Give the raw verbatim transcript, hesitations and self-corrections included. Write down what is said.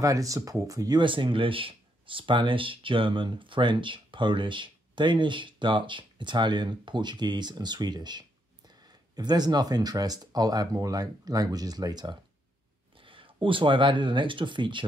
I've added support for U S English, Spanish, German, French, Polish, Danish, Dutch, Italian, Portuguese, and Swedish. If there's enough interest, I'll add more lang- languages later. Also, I've added an extra feature.